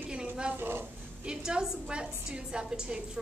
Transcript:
Beginning level, it does whet students' appetite for